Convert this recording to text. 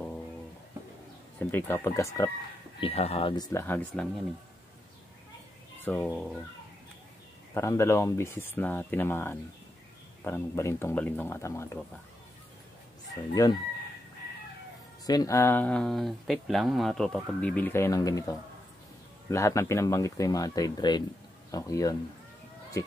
Siyempre kapag ka-scrap, ihahagis lang yan eh. So parang dalawang bisis na tinamaan. Parang balintong-balintong ata mga tropa. So yun. So yun, tip lang mga tropa pag bibili kayo ng ganito. Lahat ng pinambanggit ko yung mga trade red. Okay yun. Check.